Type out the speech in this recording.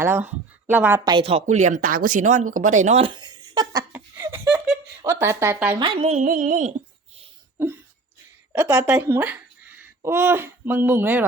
ลาว ลาวว่าไปเถาะ กูเหลี่ยมตา กูสินอน กูก็บ่ได้นอน โอ้ ตาย ตาย ตาย ไม้มุ้ง มุ้ง มุ้ง เออ ตาย ตาย หัว โอ้ย มึงมุ้งเลยเหรอ